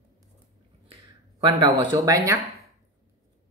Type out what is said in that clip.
Khoanh tròn vào số bé nhất.